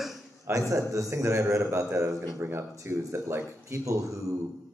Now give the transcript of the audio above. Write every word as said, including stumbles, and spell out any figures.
I thought the thing that I read about that I was gonna bring up too is that like people who